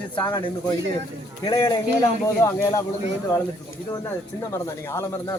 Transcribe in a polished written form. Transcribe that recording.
சாங்கா நின்றுக்கும். இது கிளைகளை எங்கெல்லாம் போதோ அங்கெல்லாம் விழுந்து விழுந்து வளர்ந்துட்டு இருக்கும். இது வந்து அது சின்ன மரம் தான். நீங்கள் ஆலமரம் தான்.